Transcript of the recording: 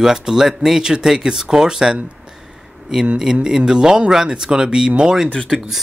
You have to let nature take its course, and in the long run, it's going to be more interesting.